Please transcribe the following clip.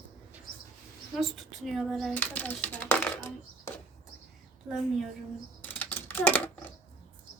Nasıl tutunuyorlar arkadaşlar? Anlamıyorum.